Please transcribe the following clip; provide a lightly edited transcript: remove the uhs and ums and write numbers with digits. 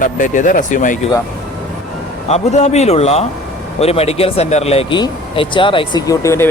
Update ചെയ്ത് resume അയക്കുക. അബുദാബിയിലുള്ള ഒരു മെഡിക്കൽ സെൻറ്ററിലേക്ക് HR എക്സിക്യൂട്ടീവിൻ്റെ.